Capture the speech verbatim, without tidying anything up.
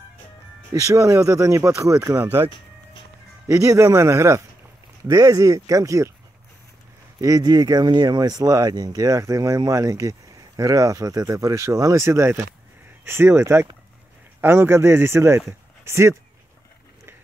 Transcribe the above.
И что они вот это не подходят к нам, так? Иди до мене, граф. Дези, come here. Иди ко мне, мой сладенький. Ах ты мой маленький граф вот это пришел. А ну сідай-то. Сіли, так? А ну-ка, Дези, сідай-то. Sit.